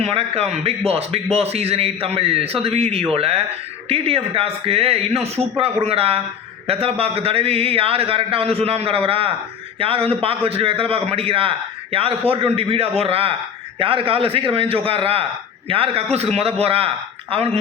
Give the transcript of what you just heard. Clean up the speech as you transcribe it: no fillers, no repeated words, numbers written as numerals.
வணக்கம். Bigg Boss season 8 Tamil. So இந்த வீடியோவில் டிடிஎஃப் டாஸ்க்கு இன்னும் சூப்பராக கொடுங்கடா. வெத்தலை பாக்கு தடவி யார் கரெக்டாக வந்து சுண்ணாம்பு தடவுறா, யார் வந்து பாக்கு வச்சுட்டு வெத்தலை பாக்கு மடிக்கிறா, யார் 420 பீடா போடுறா, யார் காலைல சீக்கிரம் எழுந்துச்சு உட்கார்றா, யார் கக்கூசுக்கு முத போகிறா, அவனுக்கு.